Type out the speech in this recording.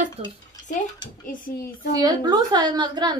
Estos. Sí, y si son... Si es blusa es más grande.